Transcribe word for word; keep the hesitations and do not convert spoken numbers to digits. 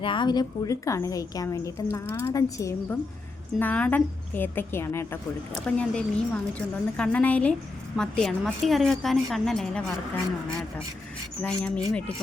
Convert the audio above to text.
രാവിലെ പുഴുക്കാണ് കഴിക്കാൻ വേണ്ടിയിട്ട്. നാടൻ ചേമ്പും നാടൻ ഏത്തക്കയാണ് കേട്ടോ പുഴുക്ക്. അപ്പം ഞാൻ ദേ മീൻ വാങ്ങിച്ചുകൊണ്ട് വന്ന് കണ്ണനയിലെ മത്തിയാണ്. മത്തി കറി വെക്കാനും കണ്ണനയില വറുക്കാനുമാണ് കേട്ടോ. അതാ ഞാൻ മീൻ വെട്ടി.